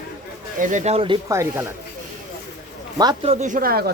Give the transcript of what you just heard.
এই যে এটা হলো ডিপ খয়েরি কালার, মাত্র 200 টাকা গজ।